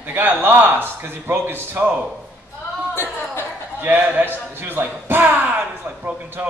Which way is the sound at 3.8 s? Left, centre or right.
Right.